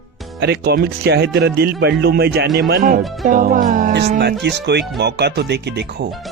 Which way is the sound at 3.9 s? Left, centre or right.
Right.